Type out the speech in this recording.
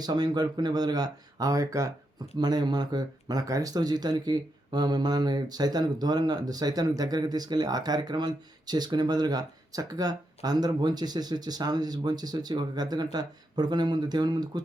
సమయం గడుపుకునే బదులుగా ఆ యొక్క మనకు మన క్రైస్తవ జీవితానికి మనల్ని సైతానికి దూరంగా, సైతానికి దగ్గరగా తీసుకెళ్ళి ఆ కార్యక్రమాలు చేసుకునే బదులుగా చక్కగా అందరూ భోంచేసేసి వచ్చి, స్నానం చేసి భోంచేసి వచ్చి ఒక అర్ధగంట పడుకునే ముందు దేవుని ముందు.